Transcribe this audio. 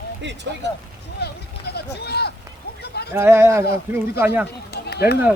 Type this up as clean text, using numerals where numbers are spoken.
저희가. 야야야, 김이 우리 거 아니야. 내려놔.